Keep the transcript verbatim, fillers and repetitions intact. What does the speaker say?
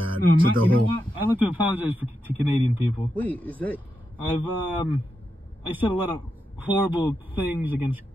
To the No, my, you know whole. what? I'd like to apologize for, to Canadian people. Wait, is that? I've um, I said a lot of horrible things against.